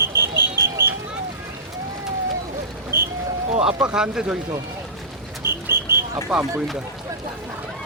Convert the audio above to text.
아빠 간대 저기서. 아빠 안 보인다.